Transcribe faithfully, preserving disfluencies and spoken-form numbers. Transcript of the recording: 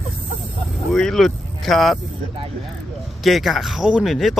อุ้ยหลุดขาด เกะกะเขาคนอื่นให้ต